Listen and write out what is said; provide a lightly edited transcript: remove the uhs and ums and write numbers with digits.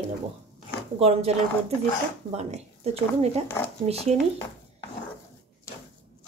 নেবো গরম জলের মধ্যে যেটা বানায়। তো চলুন এটা মিশিয়ে নিই।